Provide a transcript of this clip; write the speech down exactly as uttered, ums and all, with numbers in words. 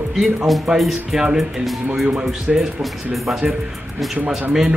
Ir a un país que hablen el mismo idioma de ustedes, porque se les va a hacer mucho más ameno.